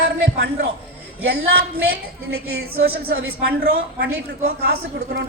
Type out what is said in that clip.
எல்லாருமே பண்றோம். எல்லாருமே இன்னைக்கு சோஷியல் சர்வீஸ் பண்றோம், பண்ணிட்டு இருக்கோம், காசு கொடுக்குறோம்.